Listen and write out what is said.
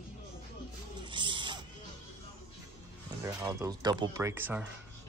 Wonder how those double brakes are.